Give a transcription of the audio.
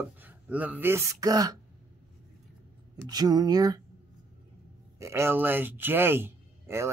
Laviska Jr., LSJ.